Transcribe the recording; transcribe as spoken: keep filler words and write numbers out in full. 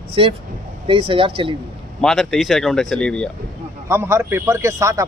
सिर्फ तेईस हजार चली हुई है। मात्र तेईस हजार किलोमीटर चली हुई है। हम हर पेपर के साथ।